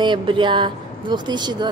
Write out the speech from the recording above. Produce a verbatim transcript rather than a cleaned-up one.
Ноября две тысячи двадцатого.